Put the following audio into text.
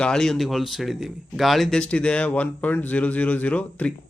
ಗಾಳಿಯೊಂದಿಗೆ ಹೋಲಿಸಿ ಹೇಳಿದ್ದೀವಿ. ಗಾಳಿದ್ದು ಎಷ್ಟಿದೆ? 1.0003.